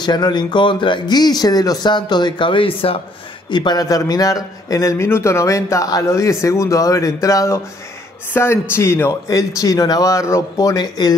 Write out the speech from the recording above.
Gianoli en contra, Guille de los Santos de cabeza, y para terminar, en el minuto 90, a los 10 segundos de haber entrado, Sanchino, el chino Navarro, pone el